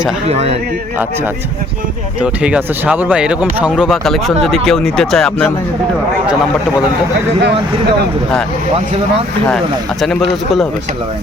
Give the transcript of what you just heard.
কি হয় আর কি। আচ্ছা আচ্ছা, তো ঠিক আছে শাহাবুর ভাই, এরকম সংগ্রহ বা কালেকশন যদি কেউ নিতে চায় আপনার আচ্ছা, নাম্বারটা বলেন তো। 01300 171 হ্যাঁ, আচ্ছা, নাম্বার করলে হবে। ইনশাল্লাহ ভাই।